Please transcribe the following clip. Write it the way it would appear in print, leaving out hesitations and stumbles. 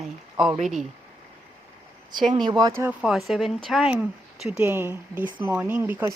Already. Change the water for seven times today, this morning, because.